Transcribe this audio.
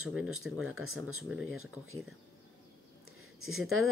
O menos tengo la casa más o menos ya recogida. Si se tarda.